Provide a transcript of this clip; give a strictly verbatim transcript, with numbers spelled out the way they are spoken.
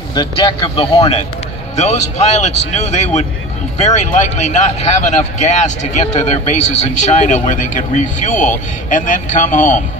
The deck of the Hornet. Those pilots knew they would very likely not have enough gas to get to their bases in China where they could refuel and then come home.